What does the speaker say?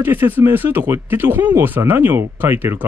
だけ説明すると、これ、結局本郷さん何を書いてるか。